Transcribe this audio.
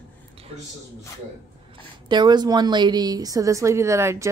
Criticism is good. There was one lady, so this lady that I just